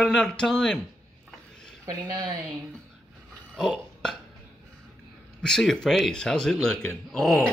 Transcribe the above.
Running out of time. 29. Oh. Let me see your face. How's it looking? Oh.